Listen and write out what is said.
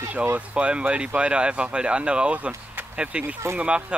Aus. Vor allem, weil die beide einfach, weil der andere auch so einen heftigen Sprung gemacht hat.